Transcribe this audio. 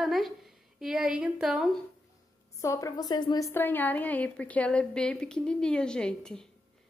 Né? E aí, então, só pra vocês não estranharem aí, porque ela é bem pequenininha, gente.